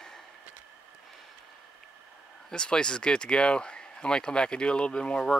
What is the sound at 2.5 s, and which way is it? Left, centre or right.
Speech, centre.